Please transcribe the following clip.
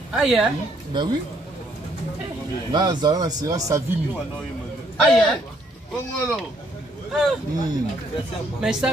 Aye. Ben oui. Nga azala na sera Savimbi. Aye. Kongolo. Mais ça.